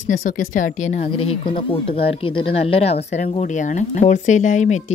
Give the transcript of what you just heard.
ബിസിനസ്സൊക്കെ സ്റ്റാർട്ട് ചെയ്യാൻ ആഗ്രഹിക്കുന്ന കൂട്ടുകാർക്ക് ഇതൊരു നല്ലൊരു അവസരം കൂടിയാണ്. ഹോൾസെയിലായി.